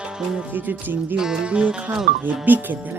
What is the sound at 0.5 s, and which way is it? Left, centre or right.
Music, right.